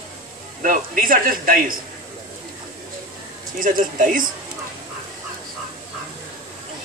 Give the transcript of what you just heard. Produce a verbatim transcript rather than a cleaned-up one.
The these are just dies. These are just dies.